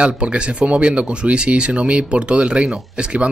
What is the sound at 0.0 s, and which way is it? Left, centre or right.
Speech, right.